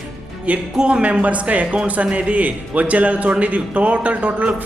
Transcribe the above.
ఎక్కువ మెంబర్స్గా అకౌంట్స్ అనేది వచ్చేలాగా చూడండి. ఇది టోటల్.